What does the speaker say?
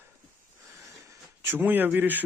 Чому я вирішив?